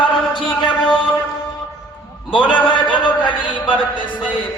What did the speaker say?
ঠিক এমন, মনে হয় যেন খালি বাড়তেছে।